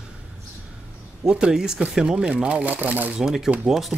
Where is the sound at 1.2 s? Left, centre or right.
Centre; by 3.2 s right.